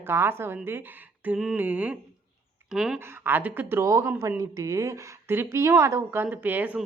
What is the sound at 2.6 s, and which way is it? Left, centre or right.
Speech, centre.